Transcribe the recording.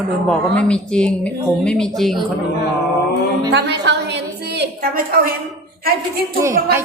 คนอื่นบอกว่าไม่มีจริง ผมไม่มีจริง คนอื่นบอก ทำให้เขาเห็นสิ ทำให้เขาเห็น ให้พิธีถูกรางวัล